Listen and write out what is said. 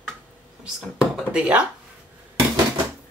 I'm just going to pop it there.